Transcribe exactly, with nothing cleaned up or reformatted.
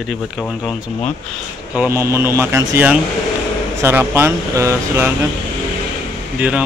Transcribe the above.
Jadi buat kawan-kawan semua, kalau mau menu makan siang, sarapan, eh, silakan di.